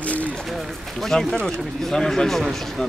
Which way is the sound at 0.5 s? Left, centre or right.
Centre.